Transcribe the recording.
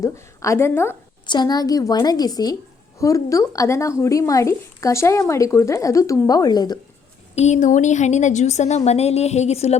ಅದನ್ನು ಚೆನ್ನಾಗಿ ಒಣಗಿಸಿ ಹುರಿದು ಅದನ್ನು ಹುಡಿ ಮಾಡಿ ಕಷಾಯ ಮಾಡಿ ಕುಡಿದ್ರೆ ಅದು ತುಂಬ ಒಳ್ಳೆಯದು. ಈ ನೋನಿ ಹಣ್ಣಿನ ಜ್ಯೂಸನ್ನು ಮನೆಯಲ್ಲಿಯೇ ಹೇಗೆ ಸುಲಭ.